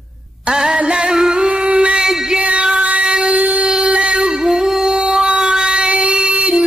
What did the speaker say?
ألم نجعل له.